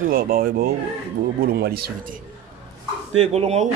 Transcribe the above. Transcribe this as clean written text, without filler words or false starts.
Bolongwa lisusu te. Te, kolongwa.